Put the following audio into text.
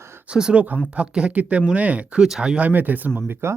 스스로 강팍해 했기 때문에 그 자유함에 대해서는 뭡니까?